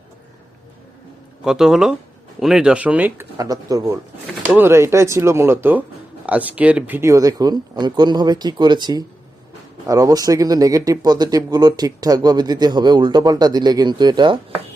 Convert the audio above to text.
কত হলো? 19.78 ভোল্ট। তো বন্ধুরা, এটাই ছিল মূলত আজকের ভিডিও। দেখুন আমি কোনভাবে কি করেছি। আর অবশ্যই কিন্তু নেগেটিভ পজিটিভগুলো ঠিকঠাকভাবে দিতে হবে, উল্টোপাল্টা দিলে কিন্তু এটা